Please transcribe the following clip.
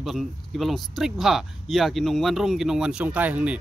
Kiba long strict bha ïa ki nongwan rung ki nongwan shongkai hangne.